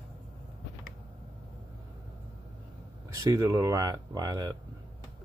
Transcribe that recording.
We see the little light light up.